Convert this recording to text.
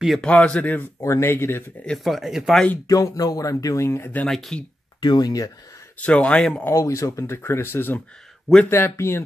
Be it positive or negative. If I don't know what I'm doing, then I keep doing it. So I am always open to criticism. With that being